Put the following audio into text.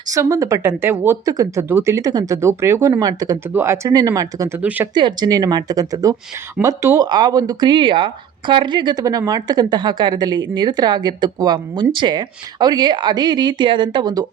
ಸಂಬಂಧಪಟ್ಟಂತೆ ಓದ್ತಕ್ಕಂಥದ್ದು, ತಿಳಿತಕ್ಕಂಥದ್ದು, ಪ್ರಯೋಗವನ್ನು ಮಾಡ್ತಕ್ಕಂಥದ್ದು, ಆಚರಣೆಯನ್ನು ಮಾಡ್ತಕ್ಕಂಥದ್ದು, ಶಕ್ತಿ ಅರ್ಜನೆಯನ್ನು ಮಾಡ್ತಕ್ಕಂಥದ್ದು ಮತ್ತು ಆ ಒಂದು ಕ್ರಿಯೆಯ ಕಾರ್ಯಗತವನ್ನು ಮಾಡ್ತಕ್ಕಂತಹ ಕಾರ್ಯದಲ್ಲಿ ನಿರತರಾಗಿರ್ತಕ್ಕುವ ಮುಂಚೆ ಅವರಿಗೆ ಅದೇ ರೀತಿಯಾದಂಥ ಒಂದು.